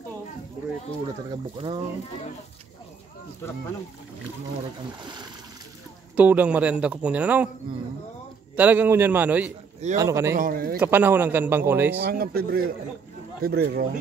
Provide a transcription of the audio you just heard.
Bro, ito wala talaga buko, ano? Tudang maray an dakop ngunyan, ano? Talagang ngunyan, Manoy. Iyo, ano kani? Kapanahonan kan bangkulis? Oo, hanggang Pebrero. Pebrero.